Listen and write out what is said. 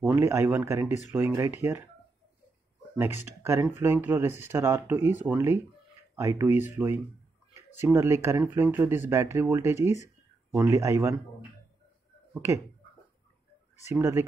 Only I1 current is flowing right here. Next, current flowing through resistor R2 is only I2 is flowing. Similarly, current flowing through this battery voltage is only I1. Okay. Similarly,